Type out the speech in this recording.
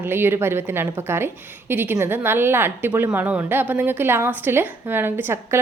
ഈ ഒരു പരുവത്തിനാണ് ഇപ്പോൾ കറി ഇരിക്കുന്നത്. നല്ല അടിപൊളി മണമുണ്ട്. അപ്പോൾ നിങ്ങൾക്ക് ലാസ്റ്റിൽ വേണമെങ്കിൽ ശകലം.